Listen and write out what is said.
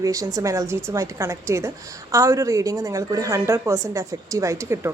ആക്ടിവേഷൻസും എനർജീസുമായിട്ട് connect ചെയ്ത് ആ ഒരു റീഡിങ് നിങ്ങൾക്കൊരു 100% എഫക്റ്റീവായിട്ട് കിട്ടും.